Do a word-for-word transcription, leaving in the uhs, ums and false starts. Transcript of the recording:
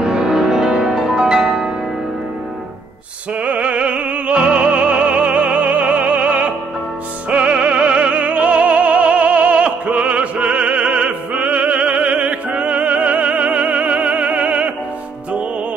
C'est là, c'est là que j'ai vécu.